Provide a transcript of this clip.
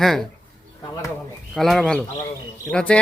হ্যাঁ, কালারও ভালো। কালার ভালো। এটা হচ্ছে।